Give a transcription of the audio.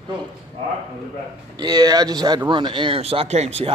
Cool. All right, we'll be back. Yeah, I just had to run an errand, so I came see